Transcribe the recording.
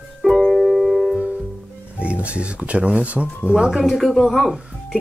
Ahí no sé si escucharon eso. Welcome to Google Home.